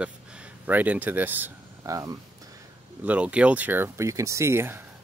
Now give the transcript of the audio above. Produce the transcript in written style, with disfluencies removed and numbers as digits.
Right into this little guild here, but you can see